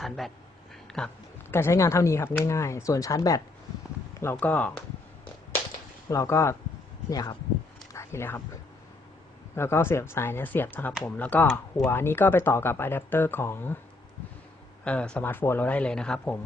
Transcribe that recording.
ชาร์จแบต ครับการใช้งานเท่านี้ครับง่ายๆ ส่วนชาร์จแบต เราก็ เนี่ยครับได้เลยครับ แล้วก็เสียบสายเนี่ยเสียบนะครับผม แล้วก็หัวนี้ก็ไปต่อกับอะแดปเตอร์ของ สมาร์ทโฟนเราได้เลยนะครับผม